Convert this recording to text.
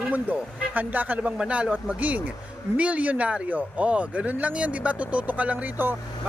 Mundo. Handa ka na bang manalo at maging milyonaryo? Oh, ganun lang yan, di ba? Tututok ka lang rito.